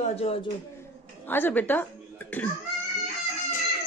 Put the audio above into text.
आ जाओ आ जाओ, आजा बेटा।